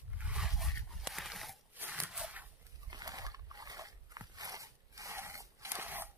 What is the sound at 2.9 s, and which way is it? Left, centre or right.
Dog, right.